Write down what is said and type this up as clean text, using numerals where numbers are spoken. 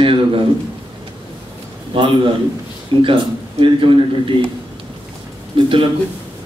యాదవ్ గారు, బాలు గారు, ఇంకా వేదికమైనటువంటి మిత్రులకు.